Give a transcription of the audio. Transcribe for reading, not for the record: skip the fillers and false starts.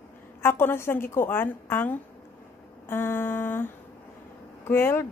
Ako na sang gikuan ang quail.